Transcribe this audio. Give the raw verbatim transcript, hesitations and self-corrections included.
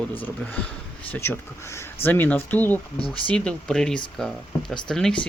Зробив. Все чітко. Заміна втулок, двох сідел, прирізка остальних.